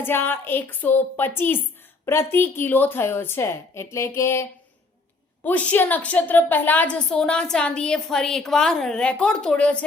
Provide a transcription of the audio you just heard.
125 પ્રતિ કિલો થયો છે. એટલે કે પુષ્ય નક્ષત્ર પહેલા જ સોના ચાંદીએ ફરી એકવાર રેકોર્ડ તોડ્યો છે.